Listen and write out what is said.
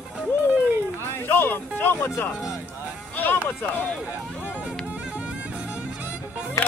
Woo! Show them what's up. Show them what's up.